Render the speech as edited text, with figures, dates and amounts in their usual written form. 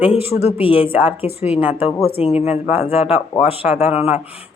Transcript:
দেখি শুধু পেঁয়াজ আর কিছুই না, তবুও চিংড়ি মাছ ভাজাটা অসাধারণ হয়।